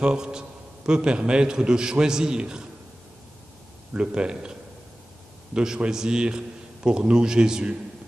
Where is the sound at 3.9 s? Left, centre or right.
Centre.